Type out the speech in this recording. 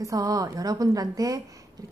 그래서 여러분들한테.